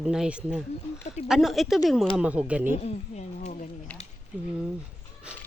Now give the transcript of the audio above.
Nice na. Ano, ito ba yung mga mahogany? Yan, mahogany yan.